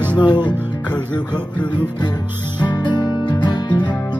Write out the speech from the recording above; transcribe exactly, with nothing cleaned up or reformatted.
Знал каждую каплю на вкус.